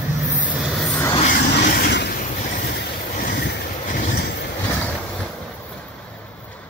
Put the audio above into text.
(no speech)